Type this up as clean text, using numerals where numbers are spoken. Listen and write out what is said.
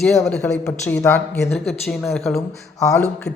விஜய் அவர்களை பற்றி தான் எதிர்க்கட்சியினர்களும் ஆளும்.